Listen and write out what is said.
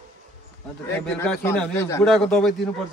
अन्त त्यहाँ बेलुका किनभने बुढाको दबाई दिनुपर्छ।